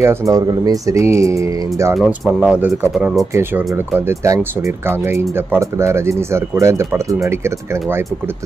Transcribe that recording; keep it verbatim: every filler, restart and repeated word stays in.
ஹாசன் அவர்களுமே சரி, இந்த அனௌன்ஸ்மெண்ட்லாம் வந்ததுக்கப்புறம் லோகேஷ் அவர்களுக்கு வந்து thanks சொல்லியிருக்காங்க. இந்த படத்தில் ரஜினி சார் கூட இந்த படத்தில் நடிக்கிறதுக்கு எனக்கு வாய்ப்பு கொடுத்து.